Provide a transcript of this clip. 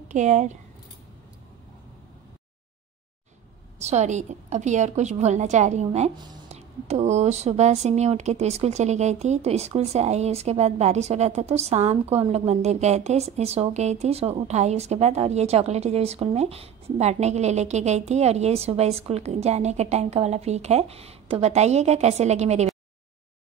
Care. Sorry, अभी और कुछ बोलना चाह रही हूँ मैं। तो सुबह सिमी उठ के तो स्कूल चली गई थी, तो स्कूल से आई उसके बाद बारिश हो रहा था, तो शाम को हम लोग मंदिर गए थे। सो गई थी, सो उठाई उसके बाद, और ये चॉकलेट जो स्कूल में बांटने के लिए लेके गई थी, और ये सुबह स्कूल जाने के टाइम का वाला पीक है। तो बताइएगा कैसे लगी मेरी।